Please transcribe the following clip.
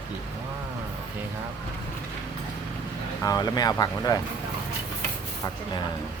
กิว้าวโอเคครับ เอาแล้วไม่เอาผักมาด้วย ผัก